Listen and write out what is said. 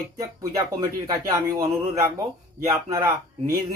প্রত্যেক পূজা কমিটির কাছে আমি অনুরোধ রাখবো যে আপনারা নিজ।